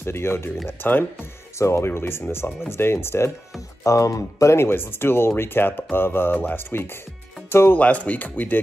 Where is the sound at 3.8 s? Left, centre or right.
Left.